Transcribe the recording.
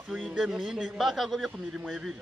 Tuyidde emindi bakagobye ku mirimu ebiri.